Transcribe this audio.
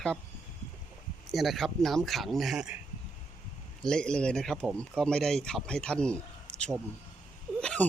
ครับ เนี่ยนะครับน้ำขังนะฮะ เละเลยนะครับผมก็ไม่ได้ขับให้ท่านชม